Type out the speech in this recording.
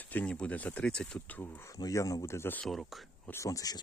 В тіні буде за 30, тут, ну, явно буде за 40. От сонце зараз.